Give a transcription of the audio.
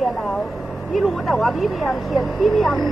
ลียร์แล้ว พี่รู้แต่ว่าพี่พยายามเคลียร์พี่พยายาม